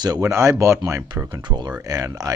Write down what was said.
So when I bought my ProController and I